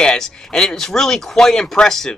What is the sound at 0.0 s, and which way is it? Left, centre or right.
Speech, centre.